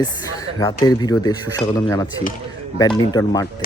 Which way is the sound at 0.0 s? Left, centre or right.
Centre.